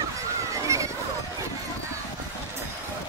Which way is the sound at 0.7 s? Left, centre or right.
Right.